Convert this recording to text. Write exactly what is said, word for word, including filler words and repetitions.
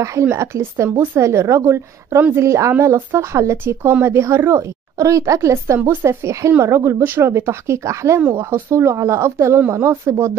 حلم أكل السمبوسة للرجل رمز للأعمال الصالحة التي قام بها الرائي. رؤية أكل السمبوسة في حلم الرجل بشرى بتحقيق أحلامه وحصوله على أفضل المناصب.